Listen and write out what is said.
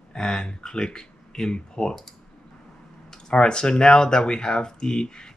and click import. Alright, so now that we have the